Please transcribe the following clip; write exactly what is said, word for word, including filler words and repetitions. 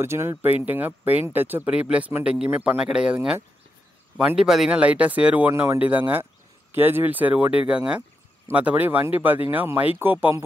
Original பெயிண்ட்டுங்க. Paint touch-up replacement எங்கேயுமே பண்ண கிடையாதுங்க. வண்டி பார்த்தீங்கன்னா லைட்டாக சேறு ஓடின வண்டி தாங்க. கேஜிவில் சேறு ஓட்டியிருக்காங்க. மற்றபடி வண்டி பார்த்தீங்கன்னா மைக்கோ பம்ப்.